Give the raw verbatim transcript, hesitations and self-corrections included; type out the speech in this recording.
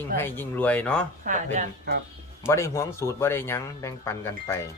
ยิ่งให้ยิ่งรวยเนาะ ค่ะ ก็เป็น ครับ บ่ได้หวงสูตรบ่ได้หยังแบ่งปันกันไป